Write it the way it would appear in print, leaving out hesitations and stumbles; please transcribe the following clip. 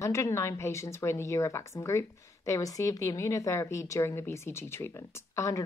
109 patients were in the Uro-Vaxom group. They received the immunotherapy during the BCG treatment.